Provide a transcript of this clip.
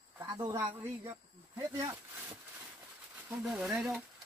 Cả đồ đạc đi hết đi ạ. Không được ở đây đâu.